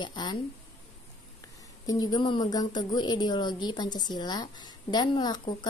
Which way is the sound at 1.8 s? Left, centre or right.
Centre.